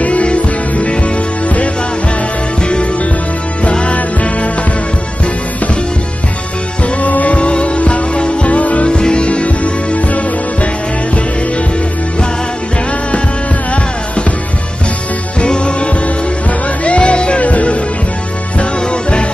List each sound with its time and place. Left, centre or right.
0.0 s music: left
3.7 s music: left
7.0 s music: left
7.3 s music: left
8.9 s music: left
15.4 s music: left
18.6 s music: left